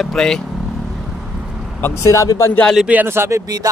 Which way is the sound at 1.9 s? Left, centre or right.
Left.